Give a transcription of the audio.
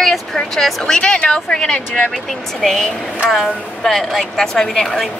Serious purchase. We didn't know if we are gonna do everything today, but like that's why we didn't really